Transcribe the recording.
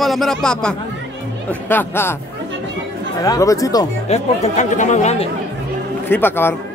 La mera papa. ¿Verdad? Provechito. Es porque el tanque está más grande. Sí, para acabar.